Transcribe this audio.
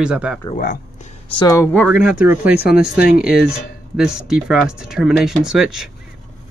Freeze up after a while. So what we're gonna have to replace on this thing is this defrost termination switch.